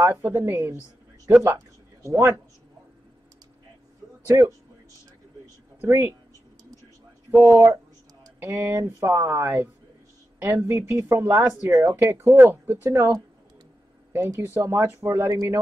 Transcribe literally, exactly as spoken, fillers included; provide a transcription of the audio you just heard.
For the names. Good luck. One, two, three, four, and five. M V P from last year. Okay, cool. Good to know. Thank you so much for letting me know.